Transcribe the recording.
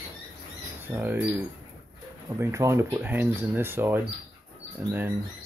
So I've been trying to put hens in this side and then